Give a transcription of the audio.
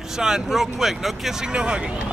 Sign real quick. No kissing, no hugging.